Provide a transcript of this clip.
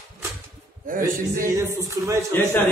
Evet, şimdi yine susturmaya çalışıyor. Yeter.